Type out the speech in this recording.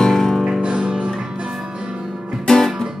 (no speech)